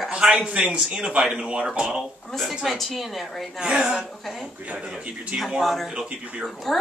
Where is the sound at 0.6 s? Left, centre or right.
Centre.